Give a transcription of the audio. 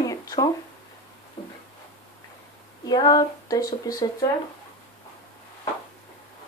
Něco. Ja tutaj sobie siedzę.